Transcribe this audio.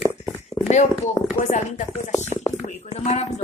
Meu povo, coisa linda, coisa chique de doer, coisa maravilhosa.